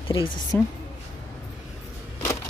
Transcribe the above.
Três assim.